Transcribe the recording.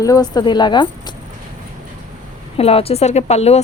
పళ్ళు వస్తుంది ఇలాగా. ఇలా వచ్చేసరికి పళ్ళు.